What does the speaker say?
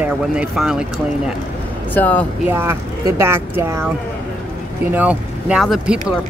There when they finally clean it. So, yeah, they back down. You know, now that people are